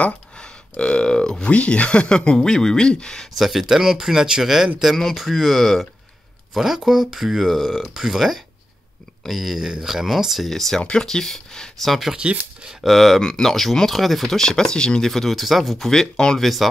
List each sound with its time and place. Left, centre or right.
0.0 s a sound: centre
1.5 s speech: left
3.3 s speech: centre
10.8 s speech: centre
11.8 s speech: centre
12.2 s speech: right
12.8 s speech: centre
13.2 s speech: centre
15.0 s speech: centre
16.3 s speech: centre